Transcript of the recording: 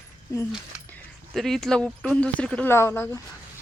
तर इथलं उपटून दुसरीकडे लावावं लागेल.